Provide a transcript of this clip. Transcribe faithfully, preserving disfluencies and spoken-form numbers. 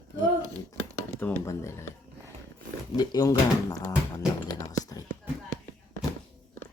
Dito, dito. Dito mo banda ilagay. Di, yung ganun, naka, ano lang din, naka straight.